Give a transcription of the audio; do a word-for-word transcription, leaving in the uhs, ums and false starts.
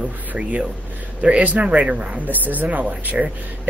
For you. There is no right or wrong. This isn't a lecture.